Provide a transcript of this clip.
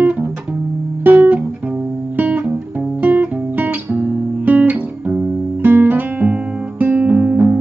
(no speech)